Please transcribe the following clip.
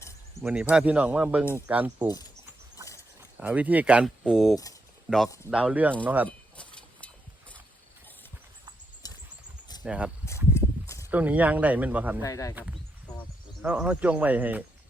มื้อนี้พาพี่น้องมาเบิ่งการปลูก วิธีการปลูกดอกดาวเรืองเนาะครับ เนี่ยครับ ตรงนี้ย่างได้แม่นบ่ครับเนี่ย ได้ครับเพราะว่า เขาจงไว้ให้